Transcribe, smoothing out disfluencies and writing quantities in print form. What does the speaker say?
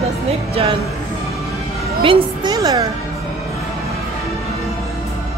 Snake dyan. Ben Stiller.